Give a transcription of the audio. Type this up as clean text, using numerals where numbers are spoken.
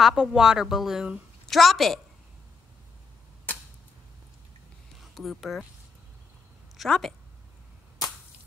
Pop a water balloon. Drop it! Blooper. Drop it.